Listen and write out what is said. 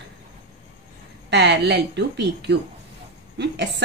Parallel to PQ. S.